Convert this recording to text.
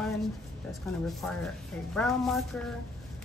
One that's going to require a brown marker.